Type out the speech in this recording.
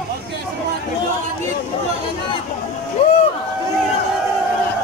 Oke, semua tunjuk langit, tunjuk langit.